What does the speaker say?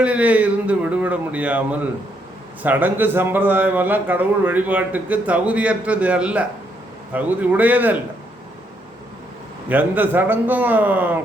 இருந்து விடுபட முடியாமல் சடங்கு சம்பிரதாயமெல்லாம் கடவுள் வழிபாட்டுக்கு தகுதியற்றது அல்ல, தகுதி உடையது அல்ல. எந்த சடங்கும்.